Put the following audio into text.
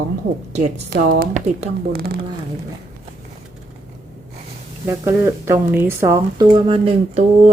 6 7 2ติดทั้งบนทั้งล่างอีกแล้ว แล้วก็ตรงนี้2ตัวมา1ตัว